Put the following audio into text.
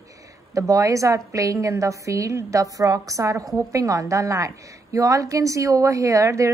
The boys are playing in the field. The frogs are hopping on the land. You all can see over here there.